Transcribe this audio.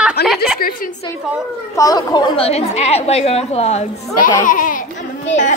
On the description, say follow Colton Lemons at Lego and Vlogs. Okay. I'm a fish.